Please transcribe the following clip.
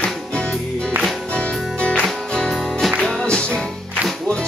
Gotta see what's